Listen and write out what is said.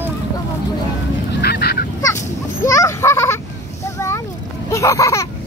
Ya, kembali.